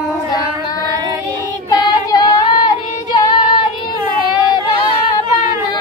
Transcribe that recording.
का जोरी जोरी।